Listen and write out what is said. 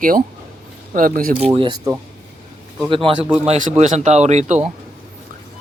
Oh. Grabing sibuyas to. Porket may sibuyas ang tao rito, oh.